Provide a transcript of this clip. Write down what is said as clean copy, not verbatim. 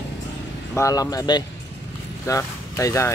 35 EB. Đó, tay dài.